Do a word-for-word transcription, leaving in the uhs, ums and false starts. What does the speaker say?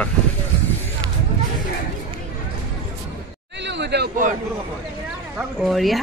और यहाँ।